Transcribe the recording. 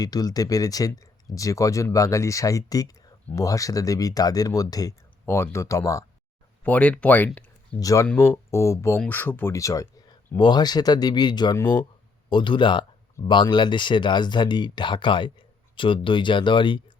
তুলতে পেরেছেন যে কজন বাঙালি সাহিত্যিক, মহাশ্বেতা দেবী তাদের মধ্যে অন্যতমা। পরের পয়েন্ট, জন্ম ও বংশ পরিচয়। মহাশ্বেতা দেবীর জন্ম অধুনা বাংলাদেশের রাজধানী ঢাকায় 14ই জানুয়ারি।